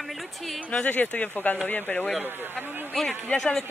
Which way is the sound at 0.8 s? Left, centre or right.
Left.